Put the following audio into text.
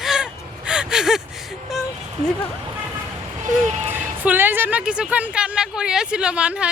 ফুলের জন্য কিছুক্ষণ কান্না করিয়াছিল মানহা।